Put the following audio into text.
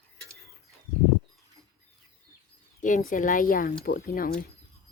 แกงใส่หลายอย่างโปดพี่น้องเลย